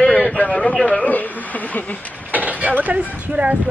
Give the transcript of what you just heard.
Oh, look at this cute ass.